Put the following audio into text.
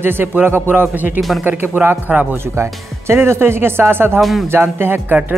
वजह से पूरा का पूरा ओपेसिटी बन करके पूरा आँख खराब हो चुका है। चलिए दोस्तों, इसी के साथ साथ हम जानते हैं।